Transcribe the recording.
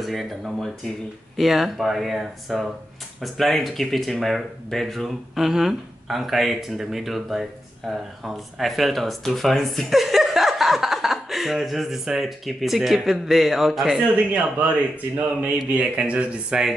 We had a normal TV. Yeah. But yeah, so I was planning to keep it in my bedroom, anchor it in the middle, but I felt I was too fancy. So I just decided to keep it there. To keep it there, okay. I'm still thinking about it, you know, maybe I can just decide.